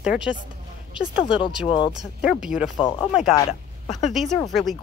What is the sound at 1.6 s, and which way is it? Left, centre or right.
Speech, centre.